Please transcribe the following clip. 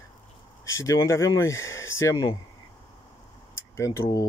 Și de unde avem noi semnul pentru